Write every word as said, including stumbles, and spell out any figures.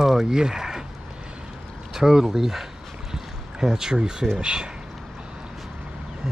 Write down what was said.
Oh yeah, totally hatchery fish.